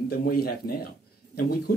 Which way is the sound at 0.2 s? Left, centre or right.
Left.